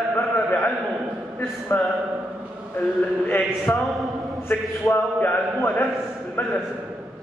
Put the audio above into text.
برا بيعلموا اسمها ال exão sexual، بيعلموها درس بالمدرسة.